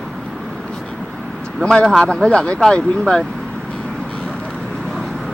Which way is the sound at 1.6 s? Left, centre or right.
Centre.